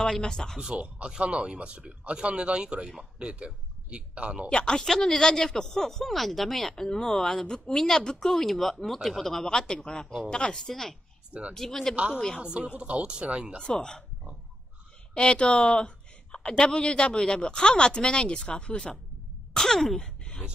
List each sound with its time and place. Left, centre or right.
0.0 s speech: centre
0.6 s a man's voice: right
4.5 s speech: centre
11.9 s speech: right
13.6 s speech: centre
15.1 s speech: left
19.5 s a sound: centre